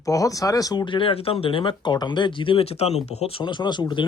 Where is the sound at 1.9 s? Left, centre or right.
Left.